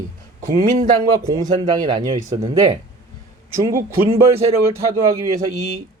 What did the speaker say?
국민당과 공산당이 나뉘어 있었는데 중국 군벌 세력을 타도하기 위해서 이